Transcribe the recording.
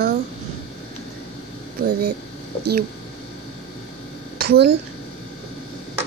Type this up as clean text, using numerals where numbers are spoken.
Put it, you pull.